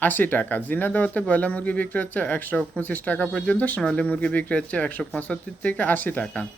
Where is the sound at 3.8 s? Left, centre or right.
Left.